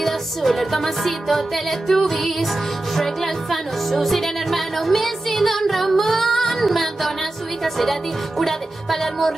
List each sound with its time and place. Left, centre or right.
0.0 s speech: centre